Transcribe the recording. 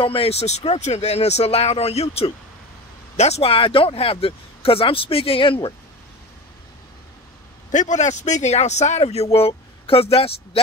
Domain subscription, and it's allowed on YouTube. That's why I don't have the, because I'm speaking inward. People that's speaking outside of you will, because that's